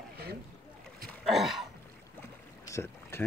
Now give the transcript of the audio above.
Is that 10?